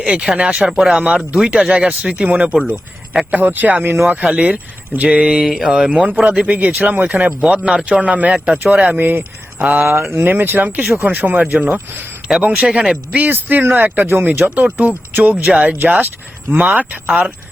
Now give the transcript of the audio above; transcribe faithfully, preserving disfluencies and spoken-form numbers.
এখানে আসার পরে আমার দুইটা জায়গার স্মৃতি মনে পড়লো। একটা হচ্ছে আমি নোয়াখালীর যেই মনপুরা দ্বীপে গিয়েছিলাম, ওইখানে বদনার চর নামে একটা চরে আমি নেমেছিলাম কিছুক্ষণ সময়ের জন্য, এবং সেখানে বিস্তীর্ণ একটা জমি, যতটুক চোখ যায় জাস্ট মাঠ আর।